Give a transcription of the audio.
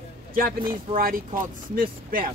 Japanese variety called Smith's Best.